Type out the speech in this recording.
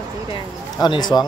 สีแดง เอานี่สอง